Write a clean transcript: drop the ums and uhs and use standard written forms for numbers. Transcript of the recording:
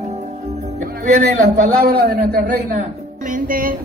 Y ahora vienen las palabras de nuestra reina.